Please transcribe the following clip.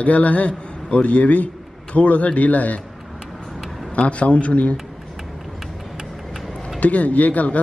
आगे वाला है और ये भी थोड़ा सा ढीला है। आप साउंड सुनिए, ठीक है। ये एक हल्का।